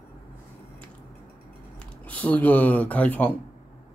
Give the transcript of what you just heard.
四个开窗。